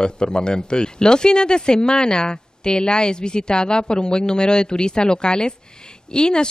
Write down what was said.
Es permanente. Los fines de semana, Tela es visitada por un buen número de turistas locales y nacionales.